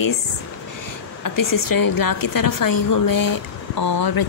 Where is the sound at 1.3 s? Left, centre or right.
Left.